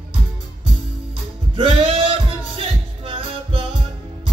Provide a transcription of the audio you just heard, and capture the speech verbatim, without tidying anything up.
Dread that shakes my body.